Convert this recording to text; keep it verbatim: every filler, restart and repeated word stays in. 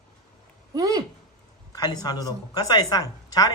हम्म. खाली सांडू नको. कसा आहे सांग, छान.